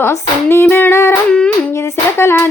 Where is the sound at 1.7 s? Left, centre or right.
Left.